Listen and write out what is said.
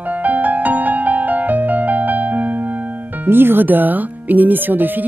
Livre d'or, une émission de Philippe.